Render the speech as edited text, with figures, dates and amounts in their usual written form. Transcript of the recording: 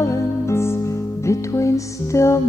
Between still.